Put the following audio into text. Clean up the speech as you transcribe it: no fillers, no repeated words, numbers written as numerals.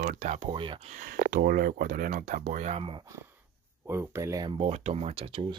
Te apoya. Todos los ecuatorianos te apoyamos. Hoy pelea en Boston, Massachusetts.